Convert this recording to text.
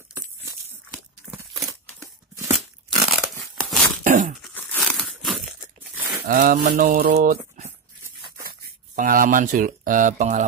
Menurut pengalaman.